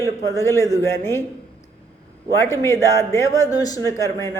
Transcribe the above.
పొదగలేదు కానీ వాటి మీద దేవదూషణకరమైన